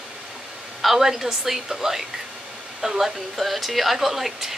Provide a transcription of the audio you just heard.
I went to sleep at like 11:30. I got like